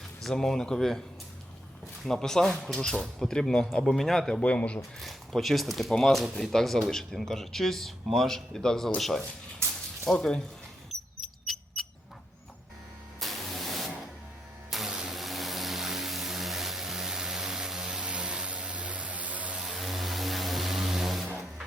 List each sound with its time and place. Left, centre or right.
0.2 s speech: centre
2.0 s speech: centre
4.4 s speech: left
4.9 s speech: centre
9.6 s a sound: right
10.2 s speech: centre
11.2 s mouse: centre
13.1 s spray: centre
14.8 s vehicle: centre
15.1 s vehicle: centre; by 19.5 s right
19.5 s vehicle: centre